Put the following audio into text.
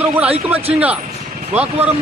కూడా ఐకమత్యంగా గోకవరం.